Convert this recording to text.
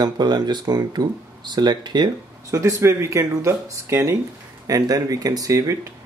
Example, I'm just going to select here. So this way we can do the scanning and then we can save it.